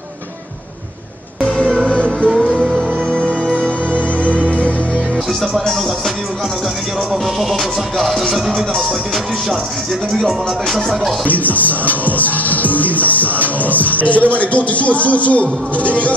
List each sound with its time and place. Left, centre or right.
1.9 s music: left
2.3 s music: centre
3.1 s music: right
5.7 s music: centre
7.3 s music: centre
10.1 s music: centre
11.2 s music: left
13.6 s speech: left